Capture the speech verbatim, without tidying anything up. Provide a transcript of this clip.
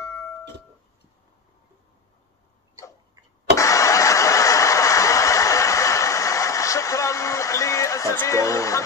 شكرا للزميل.